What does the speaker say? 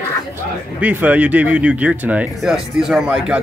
Beef, you debuted new gear tonight. Yes, these are my God.